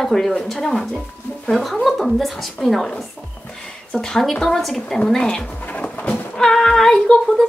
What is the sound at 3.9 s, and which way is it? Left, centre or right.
Speech, centre.